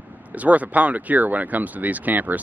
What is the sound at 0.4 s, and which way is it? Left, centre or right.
Speech, right.